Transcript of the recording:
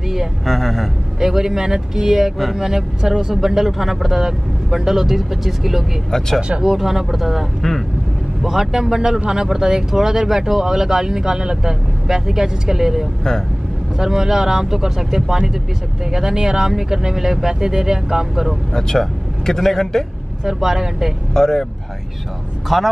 दी है। हाँ। एक बारी मेहनत की है, एक बारी मैंने सर उसमें बंडल उठाना पड़ता था, बंडल होती थी 25 किलो की। अच्छा। वो उठाना पड़ता था। वो हर टाइम बंडल उठाना पड़ता था। एक थोड़ा देर बैठो अगला गाली निकालने लगता है, पैसे क्या चीज़ का ले रहे हो। हाँ। सर मैं बोला आराम तो कर सकते हैं, पानी तो पी सकते हैं। कहता नहीं आराम नहीं करने मिलेगा, पैसे दे रहे हैं काम करो। अच्छा, कितने घंटे? सर 12 घंटे। अरे भाई साहब, खाना।